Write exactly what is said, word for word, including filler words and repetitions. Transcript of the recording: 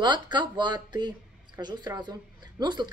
Сладковатый, скажу сразу. Но